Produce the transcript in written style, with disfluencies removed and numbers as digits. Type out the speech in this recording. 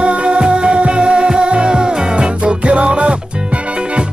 So get on up.